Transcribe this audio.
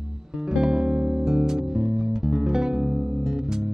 (no speech)